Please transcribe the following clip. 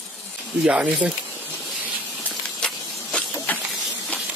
You got anything?